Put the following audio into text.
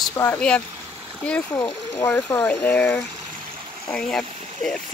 Spot. We have beautiful waterfall right there. And you have it.